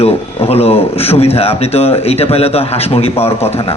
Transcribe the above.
হলো সুবিধা, আপনি তো এইটা পাইলে তো হাঁস মুরগি পাওয়ার কথা না।